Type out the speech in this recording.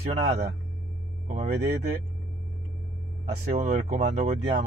Come vedete, a seconda del comando che diamo.